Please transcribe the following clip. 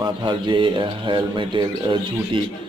মাথার যে হেলমেটের ঝুঁটি।